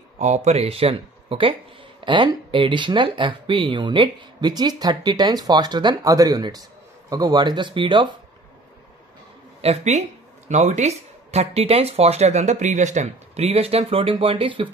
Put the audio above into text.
operation. Okay, an additional FP unit which is 30 times faster than other units. Okay, what is the speed of FP? Now it is 30 times faster than the previous time. Previous time floating point is 50.